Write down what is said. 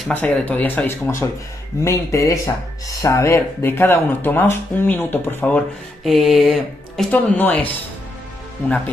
Más allá de todo, ya sabéis cómo soy. Me interesa saber de cada uno. Tomaos un minuto, por favor. Esto no es una